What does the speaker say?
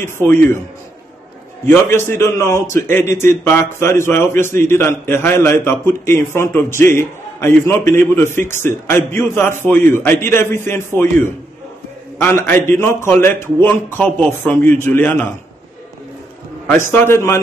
For you. You obviously don't know how to edit it back. That is why obviously you did a highlight that put A in front of J and you've not been able to fix it. I built that for you. I did everything for you. And I did not collect one kobo from you, Juliana. I started managing.